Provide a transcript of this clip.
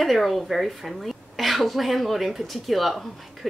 They're all very friendly. Our landlord in particular, oh my goodness.